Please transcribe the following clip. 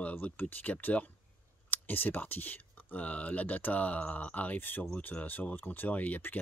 Votre petit capteur et c'est parti. La data arrive sur votre compteur et il n'y a plus qu'à.